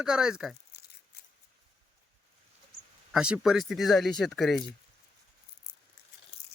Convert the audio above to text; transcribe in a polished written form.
करायचं काय? अशी परिस्थिती झाली शेतकऱ्याची.